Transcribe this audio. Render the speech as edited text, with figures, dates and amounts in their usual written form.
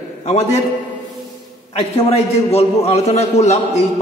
আমাদের আজকে আমরা এই যে গল্প আলোচনা করলাম, এই।